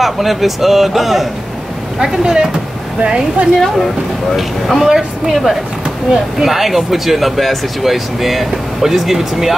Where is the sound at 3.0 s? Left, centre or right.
Right.